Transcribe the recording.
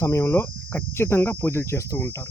సమయంలో ఖచ్చితంగా పూజలు చేస్తూ ఉంటారు.